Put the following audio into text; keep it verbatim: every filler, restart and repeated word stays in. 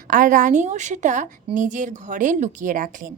আর রানীও সেটা নিজের ঘরে লুকিয়ে রাখলেন।